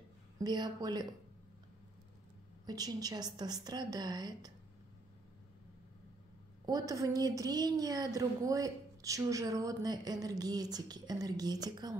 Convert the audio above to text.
Биополе очень часто страдает от внедрения другой чужеродной энергетики. Энергетика